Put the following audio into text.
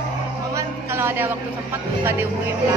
Mama kalau ada waktu sempat suka di UI.